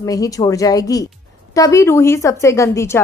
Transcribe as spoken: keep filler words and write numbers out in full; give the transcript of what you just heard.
में ही छोड़ जाएगी। तभी रूही सबसे गंदी चाल।